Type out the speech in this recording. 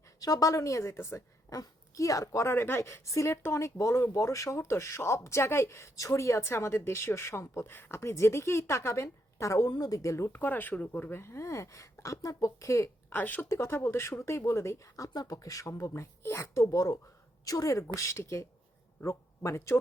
সব বালু নিয়ে যাইতেছে। কি আর করারে ভাই, সিলেট তো অনেক বড় বড় শহর, তো সব জায়গায় ছড়িয়ে আছে আমাদের দেশীয় সম্পদ। আপনি যেদিকেই তাকাবেন তারা অন্য দিক দিয়ে লুট করা শুরু করবে। হ্যাঁ, আপনার পক্ষে, আর সত্যি কথা বলতে শুরুতেই বলে দেই, আপনার পক্ষে সম্ভব নয় এত বড় চোরের গোষ্ঠীকে মানে চোর।